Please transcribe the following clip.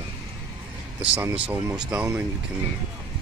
The sun is almost down and you can.